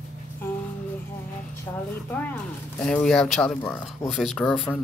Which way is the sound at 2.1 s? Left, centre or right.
Centre.